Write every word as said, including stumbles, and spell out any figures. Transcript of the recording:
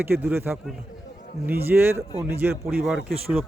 থেকে দূরে থাকুন, নিজের ও নিজের পরিবারকে সুরক্ষিত।